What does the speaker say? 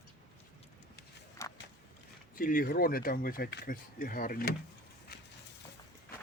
Цілі грони там висять гарні.